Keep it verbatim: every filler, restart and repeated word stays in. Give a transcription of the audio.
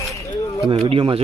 તમે વિડીયોમાં.